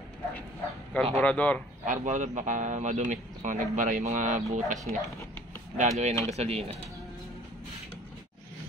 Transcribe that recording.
Karburador. Carburetor baka madumi. Mga nagbara yung mga butas niya. Lalo ng gasolina.